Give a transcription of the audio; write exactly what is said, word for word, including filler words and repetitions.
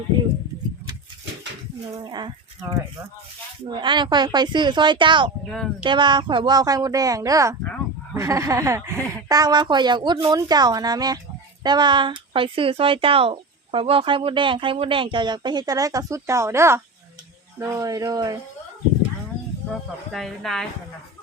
ติว เลยอ่ะ เอาไว้บ่ เลยอ่ะเดี๋ยวข่อยข่อยซื้อซอยเจ้า เด้อ แต่ว่าข่อยบ่เอาไข่มดแดงเด้อ เอ้า ต่างว่าข่อยอยากอุดหนุนเจ้าอะนะแม่ แต่ว่าข่อยซื้อซอยเจ้าข่อยบ่เอาไข่มดแดงไข่มดแดงเจ้าอยากไปเฮ็ดจะได้กับสุดเจ้าเด้อ โดยโดย ก็ขอบใจได้ค่ะนะ